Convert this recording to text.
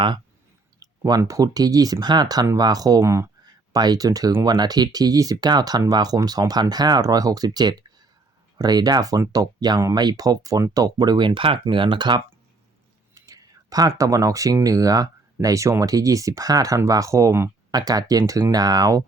วันพุธที่ 25 ธันวาคม ไปจนถึงวันอาทิตย์ที่ 29 ธันวาคม 2567 เรดาร์ฝนตกยังไม่พบฝนตกบริเวณภาคเหนือนะครับ ภาคตะวันออกเฉียงเหนือในช่วงวันที่ 25 ธันวาคม อากาศเย็นถึงหนาว